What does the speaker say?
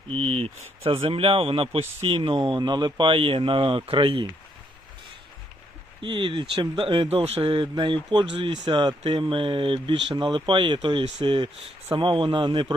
І ця земля, вона постійно налипає на краї. І чим довше нею пользуєшся, тим більше налипає, тобто сама вона не.